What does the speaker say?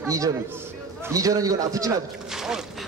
이전은 이건 붙지 마.